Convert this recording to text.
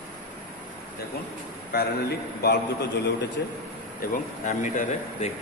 দেখুন, parallelly bulb দুটো জ্বলে উঠেছে এবং অ্যামিটারে দেখে।